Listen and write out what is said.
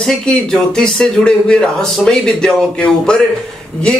जैसे कि ज्योतिष से जुड़े हुए रहस्यमयी विद्याओं के ऊपर ये